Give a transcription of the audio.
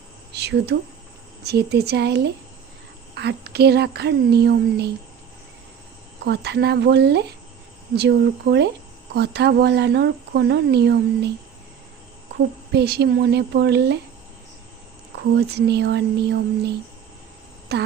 শুধু যেতে চাইলে আটকে রাখার নিয়ম নেই, কথা না বললে জোর করে কথা বলানোর কোনো নিয়ম নেই, খুব বেশি মনে পড়লে খোঁজ নেওয়ার নিয়ম নেই।